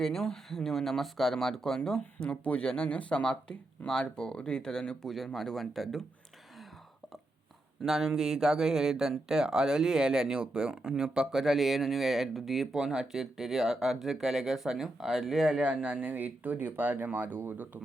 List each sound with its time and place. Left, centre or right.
0.0 s speech: centre
7.9 s speech: centre
15.5 s speech: right